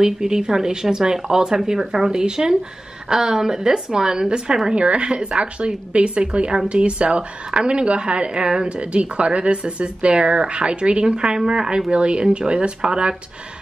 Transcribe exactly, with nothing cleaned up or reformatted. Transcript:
Beauty foundation is my all-time favorite foundation. Um, this one, this primer here is actually basically empty, so I'm gonna go ahead and declutter this. This is their hydrating primer. I really enjoy this product.